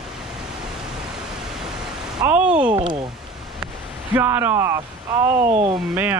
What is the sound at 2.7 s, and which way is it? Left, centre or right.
Speech, right.